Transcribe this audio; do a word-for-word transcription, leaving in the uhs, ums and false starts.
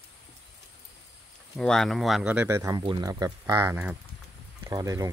เมื่อวานเมื่อวานก็ได้ไปทำบุญนะครับกับป้านะครับ ก็ได้ลง